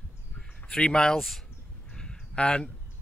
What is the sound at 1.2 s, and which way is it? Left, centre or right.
Speech, centre.